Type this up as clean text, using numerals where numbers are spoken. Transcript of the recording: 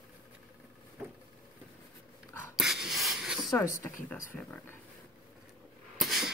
So sticky, this fabric.